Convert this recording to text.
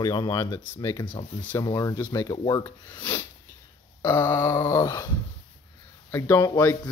Online that's making something similar and just make it work. I don't like